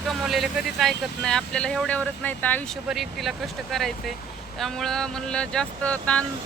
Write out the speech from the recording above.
कमवलेले कधीच ऐकत नाही आपल्याला, एवढ्यावरच नाही तर आयुष्यभर एकटीला कष्ट करायचे. त्यामुळं म्हणलं जास्त ताण.